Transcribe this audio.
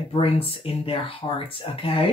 Brings in their hearts, okay?